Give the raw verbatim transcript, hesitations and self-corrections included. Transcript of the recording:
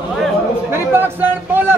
मेरी पाक सैन मौला।